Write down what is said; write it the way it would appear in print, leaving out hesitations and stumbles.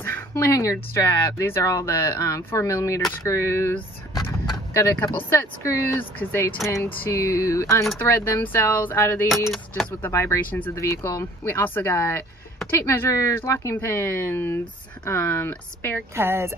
Lanyard strap. These are all the 4mm screws. Got a couple set screws because they tend to unthread themselves out of these just with the vibrations of the vehicle. We also got tape measures, locking pins, spare, because